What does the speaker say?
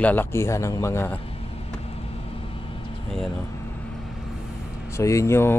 Lalakihan ng mga, ayan oh. So yun yung